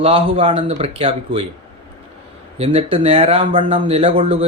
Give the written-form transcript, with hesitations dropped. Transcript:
അള്ളാഹുവാണെന്ന് പ്രഖ്യാപിക്കുകയും എന്നിട്ട് നേരാം വണ്ണം നിലകൊള്ളുകയും.